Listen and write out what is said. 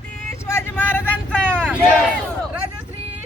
शिवाजी महाराजांचा, राजश्री.